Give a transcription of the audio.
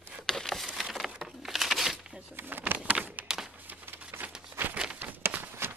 There's some notes in here.